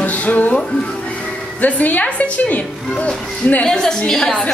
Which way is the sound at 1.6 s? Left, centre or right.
Left.